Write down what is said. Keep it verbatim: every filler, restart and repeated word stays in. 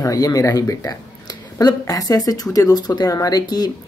हाँ ये मेरा ही बेटा है। मतलब ऐसे ऐसे चूते दोस्त होते हैं हमारे कि।